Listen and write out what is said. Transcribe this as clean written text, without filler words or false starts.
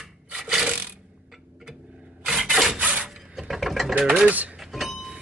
And there it is.